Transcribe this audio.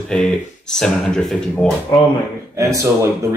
Pay 750 more. Oh my God. And so like the